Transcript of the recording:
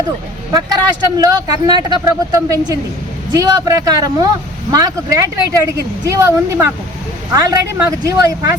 పక్క రాష్ట్రంలో కర్ణాటక ప్రభుత్వం పెంచింది. జీవో ప్రకారము మాకు గ్రాడ్యుయేట్ అడిగింది. జీవో ఉంది మాకు ఆల్రెడీ, మాకు జీవో పాస్.